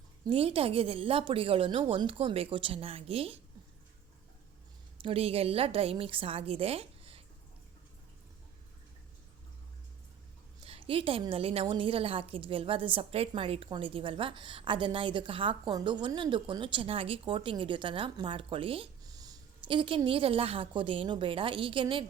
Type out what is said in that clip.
ನೀಟಾಗಿ ಅದೆಲ್ಲ ಪುಡಿಗಳನ್ನು ಹೊಂದ್ಕೊಬೇಕು ಚೆನ್ನಾಗಿ. ನೋಡಿ, ಈಗ ಎಲ್ಲ ಡ್ರೈ ಮಿಕ್ಸ್ ಆಗಿದೆ. ಈ ಟೈಮ್ನಲ್ಲಿ ನಾವು ನೀರಲ್ಲಿ ಹಾಕಿದ್ವಿ ಅಲ್ವಾ, ಅದನ್ನು ಸಪ್ರೇಟ್ ಮಾಡಿ ಇಟ್ಕೊಂಡಿದ್ದೀವಲ್ವ, ಅದನ್ನು ಇದಕ್ಕೆ ಹಾಕ್ಕೊಂಡು ಒಂದೊಂದಕ್ಕೂ ಚೆನ್ನಾಗಿ ಕೋಟಿಂಗ್ ಹಿಡಿಯೋ ಥರ ಮಾಡ್ಕೊಳ್ಳಿ. ಇದಕ್ಕೆ ನೀರೆಲ್ಲ ಹಾಕೋದೇನು ಬೇಡ, ಹೀಗೇ.